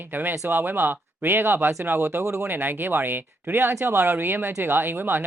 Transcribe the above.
ဒါပေမဲ့အဆိုပါပွဲမှာရီယယ်ကဘာစီလိုနာကို3-1နဲ့နိုင်ခဲ့ပါတယ်။ဒုတိယအကျော့မှာတော့ရီယယ်မက်ဒရစ်ကအိမ်ကွင်းမှာ